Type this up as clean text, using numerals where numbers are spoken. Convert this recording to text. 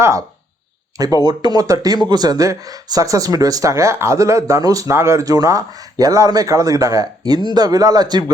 இப்போ ஒட்டுமொத்த டீமுக்கும் சேர்ந்து சக்ஸஸ் மீட் வச்சுட்டாங்க. அதில் தனுஷ், நாகார்ஜுனா எல்லாருமே கலந்துக்கிட்டாங்க. இந்த விழாவில் சீஃப்.